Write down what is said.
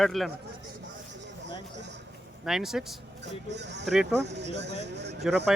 ಹೇಳ್ರಲ್ಲ. 963205.